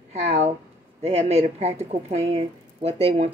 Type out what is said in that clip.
How they have made a practical plan, what they want.